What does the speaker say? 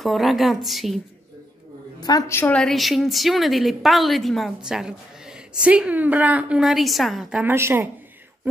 Ragazzi, faccio la recensione delle palle di Mozart. Sembra una risata, ma c'è.